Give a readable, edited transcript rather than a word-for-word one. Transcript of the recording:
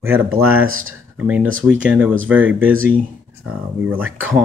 We had a blast. I mean, this weekend it was very busy. We were like gone.